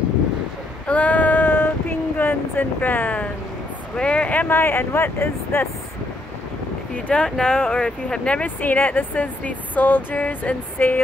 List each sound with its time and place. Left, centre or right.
0.8 s child singing: left
3.9 s speech: centre; by 5.7 s left
7.1 s speech: centre